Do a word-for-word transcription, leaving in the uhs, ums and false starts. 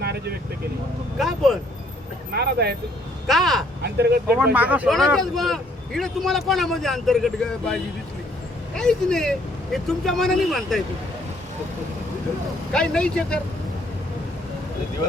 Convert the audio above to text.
नाराजी व्यक्त केली. का पण? नाराज आहेत. का? अंतर्गत कोणाच्याच बा- इकडे तुम्हाला कोणामध्ये अंतर्गत ग- बाजी दिसली? काहीच नाही. हे तुमच्या मनाने म्हणताय तुम्ही, काही नाहीच आहे तर.